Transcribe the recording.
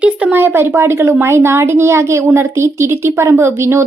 വ്യത്യസ്തമായ പരിപാടികളുമായി നാടിനെയാകെ ഉണർത്തി തിരുത്തിപ്പറമ്പ് വിനോദ.